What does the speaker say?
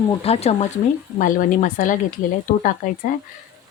मोठा चमच मी मालवणी मसाला घेतलेला आहे, तो टाकायचा आहे.